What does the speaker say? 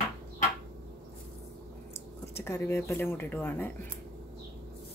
കുറച്ച് കറിവേപ്പിലയും കൂടി ഇടുവാണ്.